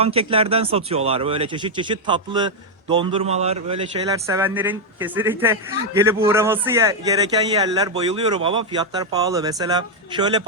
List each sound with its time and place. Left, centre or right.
0.0 s a man's voice: centre